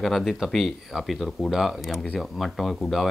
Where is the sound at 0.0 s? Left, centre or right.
Centre.